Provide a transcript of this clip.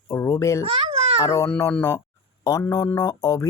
রুবেল, আরও অন্য অন্য।